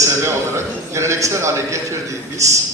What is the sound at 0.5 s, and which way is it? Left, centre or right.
A man's voice, right.